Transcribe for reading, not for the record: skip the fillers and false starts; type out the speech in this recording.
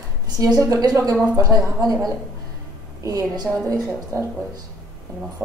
Sí, es lo que hemos pasado. Y, ah, vale, vale. Y en ese momento dije, ostras, pues a lo mejor.